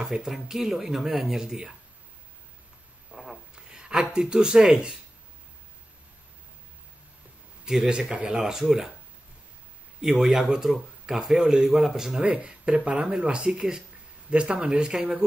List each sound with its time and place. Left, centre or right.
0.0 s speech: centre
3.1 s a sound: centre
3.5 s speech: centre
7.6 s speech: centre
8.4 s speech: centre
10.1 s speech: centre
12.3 s speech: right